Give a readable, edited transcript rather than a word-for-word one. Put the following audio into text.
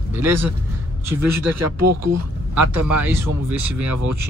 Beleza? Te vejo daqui a pouco. Até mais. Vamos ver se vem a voltinha.